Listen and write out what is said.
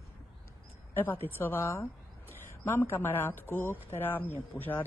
Eva Ticová. Mám kamarádku, která mě požádala.